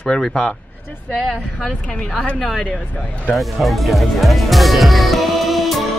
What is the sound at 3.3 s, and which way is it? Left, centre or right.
Music, centre.